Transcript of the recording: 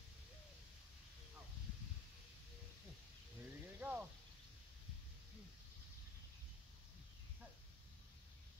Out. Where are you gonna go? Sit.